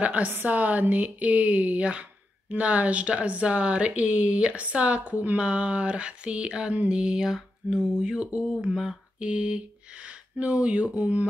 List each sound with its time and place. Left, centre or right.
0.0 s speech: right
6.9 s mantra: centre
9.2 s speech: right